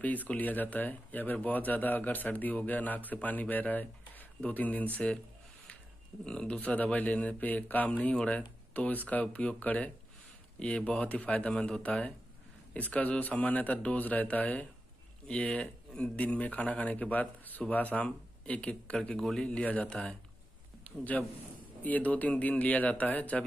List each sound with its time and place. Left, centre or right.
0.0 s speech: left
6.2 s speech: left
15.3 s speech: centre
16.2 s speech: left
19.1 s a man's voice: centre
19.4 s speech: left
20.8 s speech: left